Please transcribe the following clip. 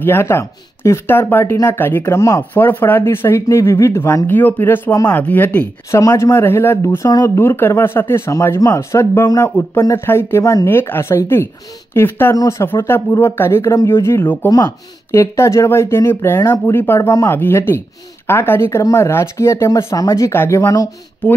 હતા. ઇફતાર પાર્ટીના કાર્યક્રમમાં ફળ ફળાદી સહિતની વિવિધ વાનગીઓ પીરસવામાં આવી હતી. સમાજમાં રહેલા દૂષણો દૂર કરવા સાથે સમાજમાં સદભાવના ઉત્પન્ન થાય તેવા નેક આશયથી ઇફતારનો સફળતાપૂર્વક કાર્યક્રમ યોજી લોકોમાં એકતા જળવાય તેની પ્રેરણા પૂરી પાડવામાં આવી હતી. આ કાર્યક્રમમાં રાજકીય તેમજ સામાજિક આગેવાનો,